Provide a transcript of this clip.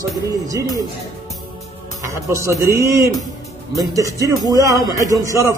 الصدريين زلم، أحب الصدريين من تختلف وياهم عندهم شرف.